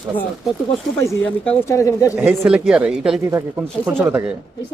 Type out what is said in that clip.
হ্যাঁ, কত কষ্ট পাইছি আমি কাগজটা হারাইছি, আমি দেশে। এই ছেলে কি আর ইটালিতে থাকে? কোন কোন শহরে থাকে?